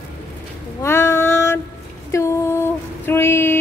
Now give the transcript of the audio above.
1, 2, 3.